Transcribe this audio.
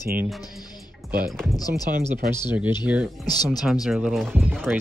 But sometimes the prices are good here. Sometimes they're a little crazy.